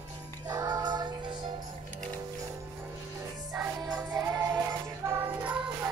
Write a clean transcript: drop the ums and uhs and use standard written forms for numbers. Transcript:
Gone fishing. Sunny old day and you're on your way.